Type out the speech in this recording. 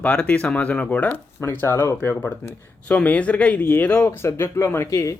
భారతీయ సమాజంలో కూడా మనకి చాలా ఉపయోగపడుతుంది. సో మేజర్గా ఇది ఏదో ఒక సబ్జెక్ట్లో మనకి.